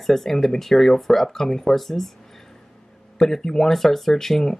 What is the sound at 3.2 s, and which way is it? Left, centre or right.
Speech, centre.